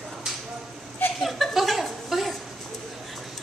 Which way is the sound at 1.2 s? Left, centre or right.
Centre.